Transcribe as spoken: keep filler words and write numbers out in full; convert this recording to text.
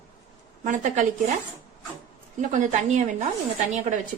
மணத்தக்காளி கீரை இன்னும் கொஞ்சம் தண்ணியாக வேணா நீங்கள் தண்ணியாக கூட வச்சு.